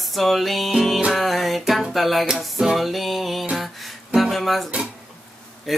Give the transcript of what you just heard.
Gasolina, encanta la gasolina. Dame más.